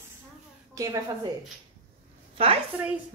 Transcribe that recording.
Quem vai fazer? Faz? Três.